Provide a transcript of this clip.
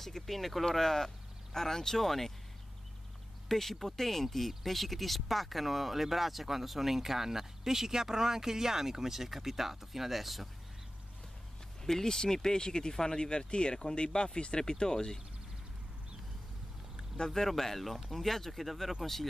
Classiche pinne colore arancione, pesci potenti, pesci che ti spaccano le braccia quando sono in canna, pesci che aprono anche gli ami come ci è capitato fino adesso. Bellissimi pesci che ti fanno divertire con dei baffi strepitosi. Davvero bello, un viaggio che davvero consiglio.